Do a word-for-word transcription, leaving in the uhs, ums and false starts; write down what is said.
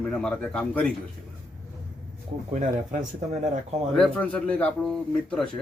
મહિના મારા ત્યાં કામ કરી ગયો છે. કો- કોઈના રેફરન્સથી તમે એને રાખવામાં આવ્યો? રેફરન્સ એટલે એક આપણો મિત્ર છે.